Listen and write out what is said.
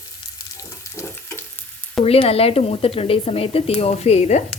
ഉള്ളി നല്ലതായിട്ട് മൂത്തിട്ടുണ്ട്. ഈ സമയത്ത് തീ ഓഫ് ചെയ്ത്.